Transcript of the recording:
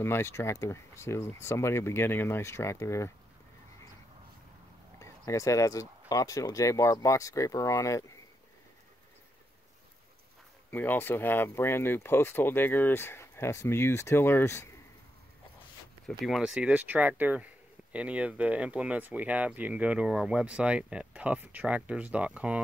A nice tractor. So somebody will be getting a nice tractor here. Like I said, it has an optional J-bar box scraper on it. We also have brand new post hole diggers, have some used tillers. So if you want to see this tractor, any of the implements we have, you can go to our website at toughtractors.com.